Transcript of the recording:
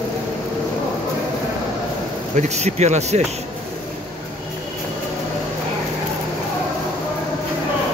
هذيك السيبيا la sèche.